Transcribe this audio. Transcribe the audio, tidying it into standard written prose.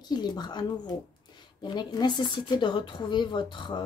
Équilibre à nouveau. Il y a une nécessité de retrouver votre